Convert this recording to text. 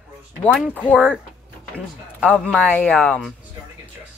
1 quart of my